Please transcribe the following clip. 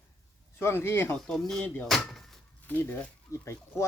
ช่วงที่เฮาต้มนี่เดี๋ยว นี่เด้อ อีไปคั่ว